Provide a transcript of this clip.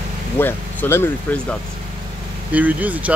Well, so let me rephrase that. He reduced the